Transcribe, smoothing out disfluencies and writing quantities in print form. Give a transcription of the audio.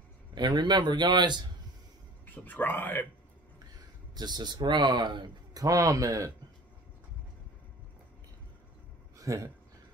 And remember, guys, subscribe. To subscribe, comment.